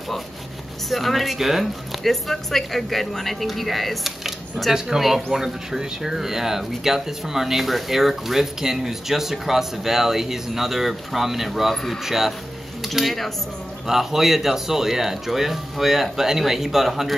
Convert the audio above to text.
So I'm gonna be good. This looks like a good one. I think you guys Did this come off one of the trees here? Yeah, we got this from our neighbor Eric Rivkin, who's just across the valley. He's another prominent raw food chef. Joya del Sol. La Joya del Sol, yeah. Joya? Oh yeah. But anyway, he bought 100.